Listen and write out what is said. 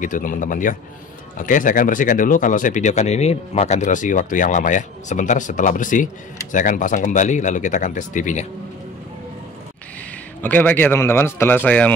Gitu teman-teman ya. Oke, saya akan bersihkan dulu. Kalau saya videokan ini makan durasi waktu yang lama ya. Sebentar setelah bersih, saya akan pasang kembali, lalu kita akan tes TV-nya. Oke, baik ya teman-teman, setelah saya